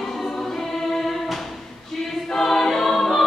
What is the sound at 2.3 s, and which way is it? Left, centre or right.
Choir, centre.